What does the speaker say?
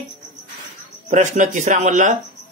प्रश्न तिसरा मधला.